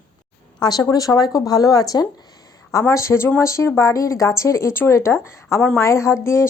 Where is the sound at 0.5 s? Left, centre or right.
Left.